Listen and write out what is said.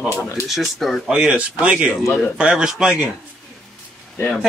This should start. Oh yeah, splanking. Forever splanking. Damn.